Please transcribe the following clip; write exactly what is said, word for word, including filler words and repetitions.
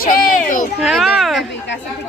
হ্যাঁ।